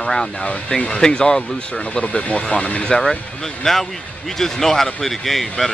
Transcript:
Around now, and things are looser and a little bit more fun. I mean, is that right? Now we just know how to play the game better.